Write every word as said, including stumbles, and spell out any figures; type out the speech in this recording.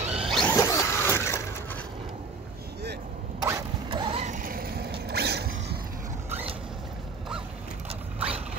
Shit.